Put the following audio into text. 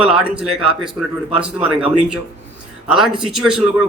ఆడించలేక ఆపేసుకున్నటువంటి పరిస్థితి మనం గమనించాం. అలాంటి సిచ్యువేషన్లో కూడా.